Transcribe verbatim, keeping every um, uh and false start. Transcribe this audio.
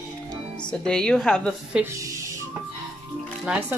So there you have the fish, nice and